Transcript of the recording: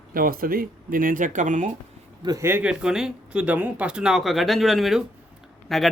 ఇలా వస్తుంది. దీన్ని ఏం చక్క మనము ఇప్పుడు హెయిర్కి పెట్టుకొని చూద్దాము. ఫస్ట్ నా ఒక గడ్డను చూడండి మీరు. నా గడ్డ.